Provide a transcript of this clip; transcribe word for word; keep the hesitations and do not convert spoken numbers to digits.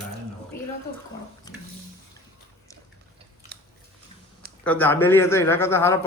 પેલો તો કડક છે. તો દાબેલી હતો એના કરતા સારો.